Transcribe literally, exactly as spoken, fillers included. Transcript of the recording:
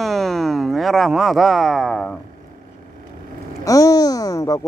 Merah mata. Hmm,